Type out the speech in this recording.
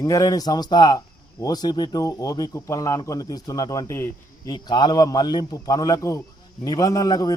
సింగరేణి సంస్థ OCP to OB కుప్పలను ఆనుకొని తీస్తున్నటువంటి ఈ కాలువ మళ్లింపు పనులకు నిబంధనలకు.